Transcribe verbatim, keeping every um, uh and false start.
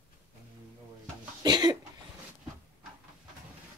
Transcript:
I don't even know where it is.